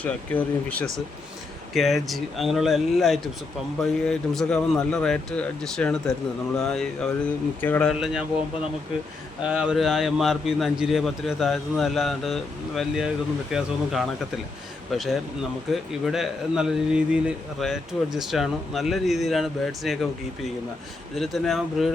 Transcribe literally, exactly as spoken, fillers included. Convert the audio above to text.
Aquarium fishes, cage, അങ്ങനെയുള്ള എല്ലാ ഐറ്റംസും, പമ്പ് ഐറ്റംസൊക്കെ ആകുമ്പോൾ നല്ല റേറ്റ് അഡ്ജസ്റ്റ് ചെയ്യാണ് തരുന്നത്. നമ്മൾ ആ അവർ മിക്ക കടകളിലും ഞാൻ പോകുമ്പോൾ നമുക്ക് അവർ ആ എം ആർ പിന്ന് അഞ്ച് രൂപ പത്ത് രൂപ താഴ്ത്തുന്നതല്ലാണ്ട് വലിയ ഇതൊന്നും വ്യത്യാസമൊന്നും കാണക്കത്തില്ല. പക്ഷേ നമുക്ക് ഇവിടെ നല്ല രീതിയിൽ റേറ്റും അഡ്ജസ്റ്റാണ്, നല്ല രീതിയിലാണ് ബേഡ്സിനെയൊക്കെ കീപ്പ് ചെയ്യുന്നത്. ഇതിൽ തന്നെ ആ ബ്രീഡ്.